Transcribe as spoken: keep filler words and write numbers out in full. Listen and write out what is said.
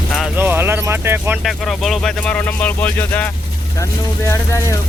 હા, જો હલર માટે કોન્ટેક્ટ કરો. બોલો ભાઈ, તમારો નંબર બોલજો તા. છન્નું બે અડતાલીસ.